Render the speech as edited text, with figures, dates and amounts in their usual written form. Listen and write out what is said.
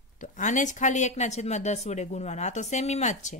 તો આને જ ખાલી 1ના છેદમાં 10 વડે ગુણવાનો. આ તો સેમીમાં જ છે.